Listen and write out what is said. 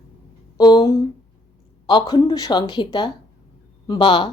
ওং অখণ্ড সংহিতা বা।